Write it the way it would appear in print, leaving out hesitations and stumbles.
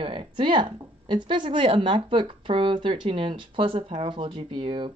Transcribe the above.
Anyway, so yeah, it's basically a MacBook Pro 13-inch plus a powerful GPU.